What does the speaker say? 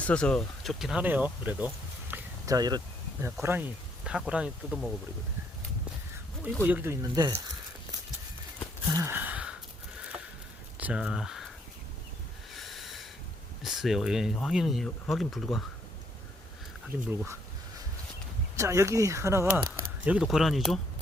있어서 좋긴 하네요. 그래도. 자, 이런 고라니 다 고라니 뜯어 먹어버리거든. 이거 여기도 있는데. 자, 글쎄요. 예, 확인 불가. 확인 불가. 자, 여기 하나가, 여기도 고라니죠?